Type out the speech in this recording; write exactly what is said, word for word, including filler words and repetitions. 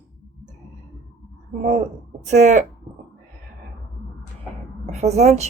Це фазанчик.